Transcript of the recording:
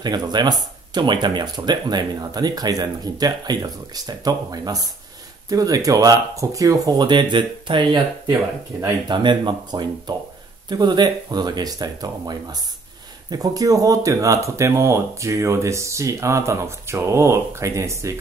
ありがとうございます。今日も痛みや不調でお悩みのあなたに改善のヒントやアイデアをお届けしたいと思います。ということで今日は呼吸法で絶対やってはいけないダメなポイントということでお届けしたいと思います。で、呼吸法っていうのはとても重要ですし、あなたの不調を改善していく。